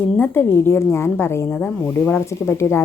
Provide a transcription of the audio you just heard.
ഇന്നത്തെ വീഡിയോയിൽ ഞാൻ പറയുന്നത് മുടി വളർച്ചയ്ക്ക് പറ്റിയൊരു